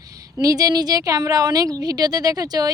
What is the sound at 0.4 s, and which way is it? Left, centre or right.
Speech, right.